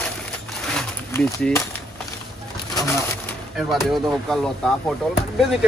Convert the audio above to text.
বিচি, এর বাদে ও দেখউক্কা লতা, পটল, মানে ভেজিটেবল।